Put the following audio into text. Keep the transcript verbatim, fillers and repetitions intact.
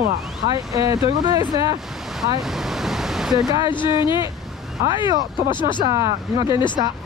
はい、えー、ということでですね、はい、世界中に愛を飛ばしました。今健でした。